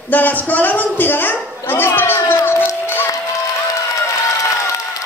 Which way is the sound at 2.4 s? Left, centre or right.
Left.